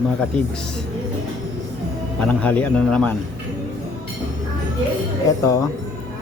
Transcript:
Mga katigs, pananghalian na naman. Ito,